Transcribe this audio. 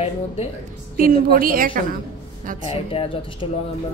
এর মধ্যে 3 ভরি 1 আনা। আচ্ছা, হ্যাঁ, এটা যথেষ্ট লং। আমরা।